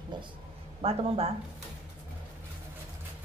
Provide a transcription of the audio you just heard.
Guys. Ba tumumba?